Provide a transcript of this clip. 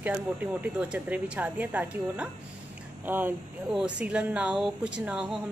बाद मोटी मोटी दो चादरें बिछा दी हैं ताकि वो ना वो सीलन ना हो, कुछ ना हो। हम।